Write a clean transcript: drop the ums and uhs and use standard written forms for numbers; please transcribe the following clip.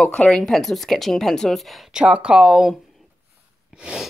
Colouring pencils, sketching pencils, charcoal.